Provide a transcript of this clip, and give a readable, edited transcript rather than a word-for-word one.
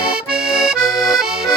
(no speech)